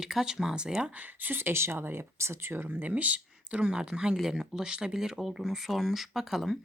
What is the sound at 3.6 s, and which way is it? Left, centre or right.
Speech, centre.